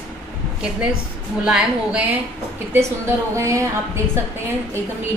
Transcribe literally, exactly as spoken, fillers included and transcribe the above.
कितने मुलायम हो गए हैं, कितने सुंदर हो गए हैं, आप देख सकते हैं एकदम।